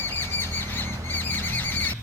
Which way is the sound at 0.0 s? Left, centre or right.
Left.